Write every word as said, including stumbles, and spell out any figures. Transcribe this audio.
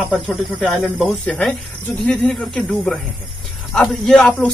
पर छोटे छोटे आइलैंड बहुत से हैं जो धीरे धीरे करके डूब रहे हैं। अब ये आप लोग।